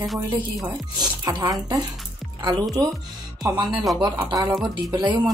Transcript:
কৰিলে কি হয়, সাধাৰণতে আলুটো সমানে লগত আটাৰ লগত দি পেলাইও মই।